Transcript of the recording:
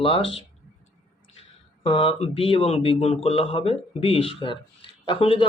Plus B এবং B গুণ করলে হবে বি স্কোয়ার। এখন যদি